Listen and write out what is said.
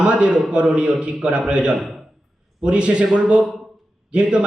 আমাদেরও করণীয় ঠিক করা প্রয়োজন। পরিশেষে বলবো, যেহেতু